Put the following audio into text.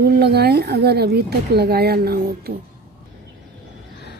लगाएं अगर अभी तक लगाया ना हो तो।